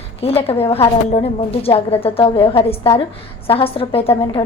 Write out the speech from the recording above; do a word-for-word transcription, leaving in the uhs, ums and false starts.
కీలక వ్యవహారాల్లోని ముందు జాగ్రత్తతో వ్యవహరిస్తారు. సాహసోపేతమైనటువంటి.